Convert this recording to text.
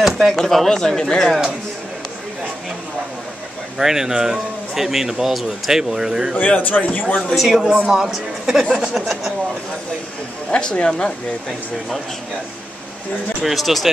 But if I was, I'm getting married. Brandon hit me in the balls with a table earlier. Oh yeah, that's right. You weren't Achievable unlocked. Actually, I'm not gay. Thank you very much. We're still standing.